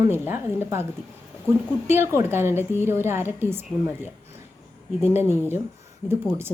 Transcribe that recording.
അതിന്റെ പകുതി. കുട്ടികൾക്ക് കൊടുക്കാനുണ്ട് തീരെ ഒരു അര ടീസ്പൂൺ മതിയാവും. ഇതിന്റെ നീരും ഇത് പൊടിച്ച്.